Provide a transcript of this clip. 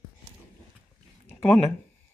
Come on then.